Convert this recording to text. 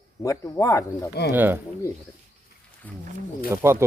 หมดว่าซั่นดอก เออ บ่มี เฉพาะตัว